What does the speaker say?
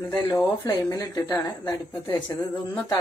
ഇത് ലോ ഫ്ലെയിമിൽ ഇട്ടിട്ടാണ് ഇത് അടുപ്പത്ത് വെച്ചത്. ഇതൊന്ന്